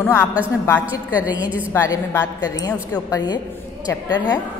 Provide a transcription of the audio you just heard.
दोनों आपस में बातचीत कर रही हैं, जिस बारे में बात कर रही हैं उसके ऊपर ये चैप्टर है।